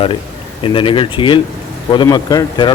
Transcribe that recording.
இந்த நிகழ்ச்சியில் பொதுமக்கள்.